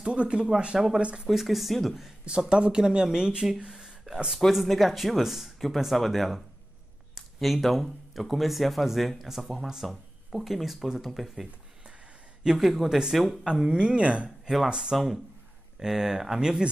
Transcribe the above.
Tudo aquilo que eu achava parece que ficou esquecido. E só estava aqui na minha mente as coisas negativas que eu pensava dela. E aí, então, eu comecei a fazer essa formação. Por que minha esposa é tão perfeita? E o que que aconteceu? A minha relação, a minha visão